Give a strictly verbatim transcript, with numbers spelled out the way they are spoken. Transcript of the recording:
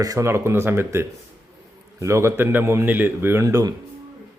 Show നടക്കുന്ന സമയത്ത് ലോകത്തിന്റെ മുന്നിൽ വീണ്ടും.